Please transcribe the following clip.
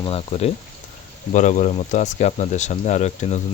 কামনা করে বরাবরের মতো আজকে আপনাদের সামনে আরও একটি নতুন।